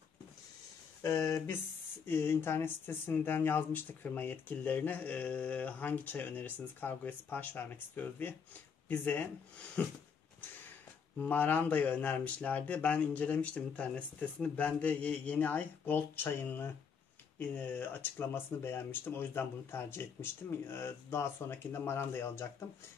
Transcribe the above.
Biz internet sitesinden yazmıştık firma yetkililerine. Hangi çay önerirsiniz, kargoya sipariş vermek istiyoruz diye. Bize Maranda'yı önermişlerdi. Ben incelemiştim internet sitesini. Ben de Yeni Ay Gold çayını açıklamasını beğenmiştim. O yüzden bunu tercih etmiştim. Daha sonrakinde Maranda'yı alacaktım.